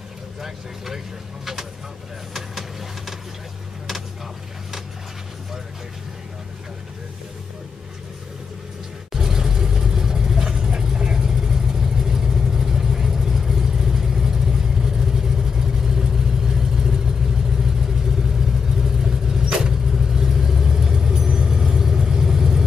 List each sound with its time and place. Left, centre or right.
0.4 s speech: centre
9.1 s vehicle: centre
19.9 s vehicle: centre